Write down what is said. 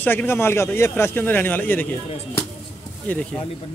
Second का माल क्या होता है, ये फ्रेश के अंदर रहने वाला है। ये देखिए, ये देखिए।